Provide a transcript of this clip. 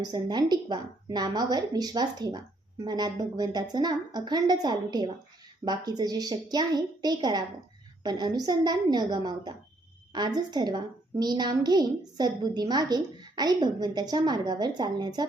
अनुसंधान टिकवा, नामावर विश्वास ठेवा, मनात भगवंताचं नाम अखंड चालू ठेवा. बाकीचं जे शक्य आहे ते करावं, पण अनुसंधान न गमावता. आजच ठरवा, मी नाम घेईन, सद्बुद्धी मागेन आणि भगवंताच्या मार्गावर चालण्याचा.